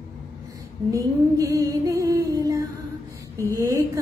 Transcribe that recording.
నింగి నేల.